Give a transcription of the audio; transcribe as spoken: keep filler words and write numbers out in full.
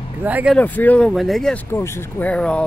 'Cause I got a feeling when they get Scotia Square all